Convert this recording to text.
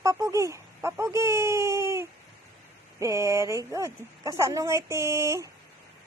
Papugi, papugi. Very good. Kasano nga iti?